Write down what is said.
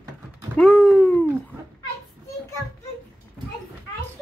Woo! I think.